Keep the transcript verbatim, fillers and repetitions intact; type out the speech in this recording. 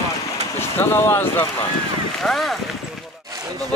Iştən avazdanma. Ha.